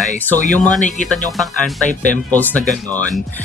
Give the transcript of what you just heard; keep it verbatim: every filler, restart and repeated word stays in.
So, yung mga nakikita nyo pang anti-pimples na ganon,